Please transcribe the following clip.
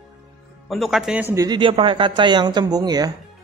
Untuk kacanya sendiri dia pakai kaca yang cembung ya.